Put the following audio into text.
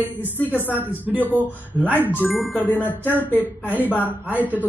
इसी के साथ इस वीडियो को लाइक जरूर कर देना। चैनल पे पहली बार आए थे तो।